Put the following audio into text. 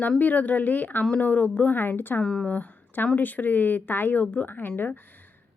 ನಂಬಿರೋದ್ರಲ್ಲಿ ಅಮ್ಮನವರು ಒಬ್ಬರು ಆ್ಯಂಡ್ ಚಾಮುಂಡೇಶ್ವರಿ ತಾಯಿ ಒಬ್ಬರು ಆ್ಯಂಡ್.